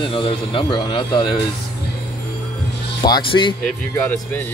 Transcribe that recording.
Didn't know there was a number on it. I thought it was boxy. If you got a spin,